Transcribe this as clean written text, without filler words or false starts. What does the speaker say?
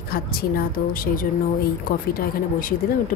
খাচ্ছি না, তো সেই জন্য এই কফিটা এখানে বসিয়ে দিলাম। একটু।